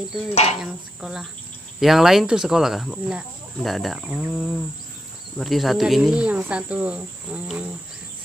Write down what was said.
Itu yang sekolah. Yang lain tuh sekolah kah, Bu? Enggak. Enggak ada. Oh. Berarti satu ini. Yang satu.